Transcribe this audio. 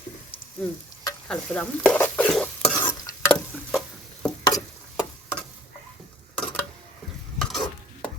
కలుపుదాం.